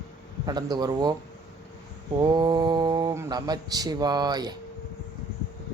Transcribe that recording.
நடந்து வருவோம். ஓம் நமச்சிவாய.